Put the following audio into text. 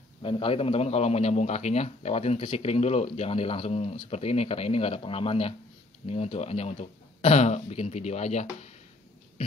Lain kali teman-teman kalau mau nyambung kakinya lewatin ke sikring dulu, jangan langsung seperti ini karena ini nggak ada pengamannya. Ini hanya untuk bikin video aja.